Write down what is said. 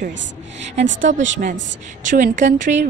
And establishments through in-country.